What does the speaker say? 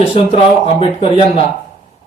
यशवंतराव आंबेडकर यांना.